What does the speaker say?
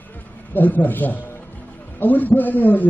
No pressure. I wouldn't put any on you.